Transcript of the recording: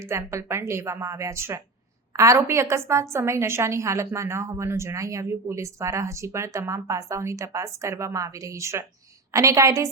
Sample પણ લેવામાં આવ્યા છે. આરોપી અકસ્માત સમય નશાની હાલતમાં ન હોવાનું જણાઈ આવ્યું. પોલીસ દ્વારા હજી પણ તમામ પાસાઓની તપાસ કરવામાં આવી રહી છે અને કાયદેસર.